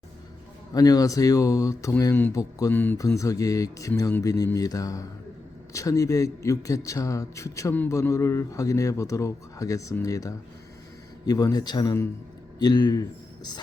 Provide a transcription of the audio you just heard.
안녕하세요. 동행복권 분석의 김형빈입니다. 1206회차 추천번호를 확인해 보도록 하겠습니다. 이번 회차는 1,